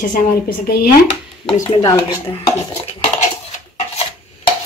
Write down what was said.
अच्छे से हमारी पिस गई है, इसमें डाल देते हैं।